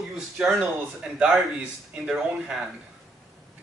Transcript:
Use journals and diaries in their own hand.